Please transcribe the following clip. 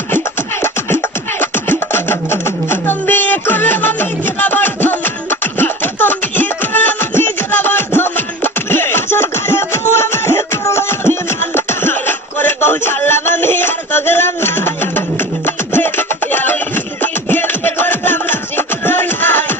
প্রথম বিয়ে করলাম আমি জেলা বর্ধমান, প্রথম বিয়ে করলাম আমি জেলা বর্ধমান। বাসর ঘরে বউ আমার করলো অভিমান, রাগ করে বউ ছাড়লাম আমি আর তো গেলাম না। আমি তিনটে বিয়ে করলাম, নার্সিং করলো না।